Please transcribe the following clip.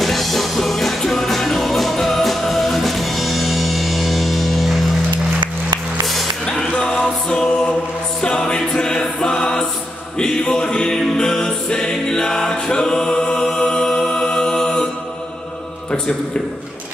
Lätt att sjunga kunna någon bön. Men dag så ska vi träffas i vår himmels änglakör. Tack så jättemycket.